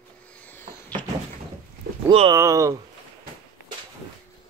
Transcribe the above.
Whoa.